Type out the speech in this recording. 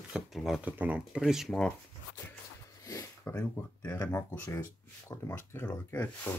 Katsellaan tätä Prismaa. Pari jogurttia eri makuisia, kotimaista kirjoa keittoa.